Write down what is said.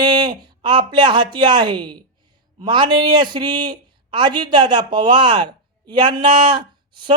आपल्या हाती आहे. माननीय श्री अजितदादा पवार यांना.